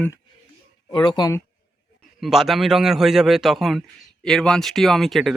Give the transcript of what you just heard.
ওরকম বাদামি রঙের হয়ে যাবে তখন এর বাঞ্চটিও আমি কেটে দেবো।